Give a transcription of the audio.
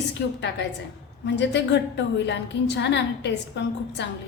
Cube टाकायचं आहे, म्हणजे ते घट्ट होईल आणखीन छान आणि टेस्ट पण खूप चांगली.